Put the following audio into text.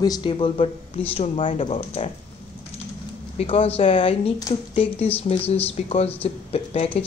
Be stable, but please don't mind about that, because I need to take these measures because the package.